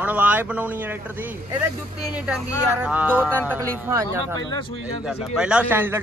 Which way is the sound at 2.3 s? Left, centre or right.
Centre.